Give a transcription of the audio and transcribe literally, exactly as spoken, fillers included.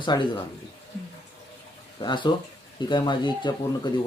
साडीच घालू दे. तर असो, ही काय माझी इच्छा पूर्ण कधी.